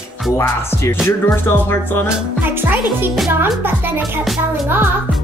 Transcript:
Last year. Does your door still have hearts on it? I tried to keep it on, but then it kept falling off.